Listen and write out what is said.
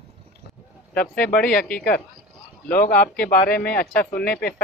सबसे बड़ी हकीकत, लोग आपके बारे में अच्छा सुनने पे।